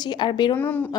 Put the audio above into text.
আর বেরোনোর।